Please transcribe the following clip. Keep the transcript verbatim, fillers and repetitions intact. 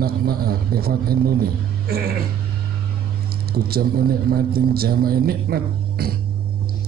Na'ma'a bi fathin nuni. Ku jam'u nikmatin jama'i nikmat.